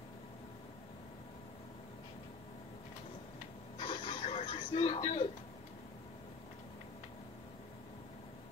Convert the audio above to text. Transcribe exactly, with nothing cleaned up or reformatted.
Dude, dude.